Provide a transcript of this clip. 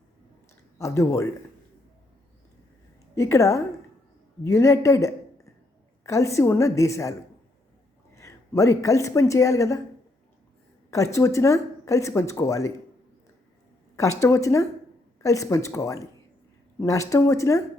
of the world. ఇక్కడ United, కలిసి ఉన్న దేశాలు. మరి కలిసి పని చేయాలి కదా. ఖర్చు వచ్చినా కలిసి పంచుకోవాలి, కష్టం వచ్చినా కలిసి పంచుకోవాలి, నష్టం వచ్చినా.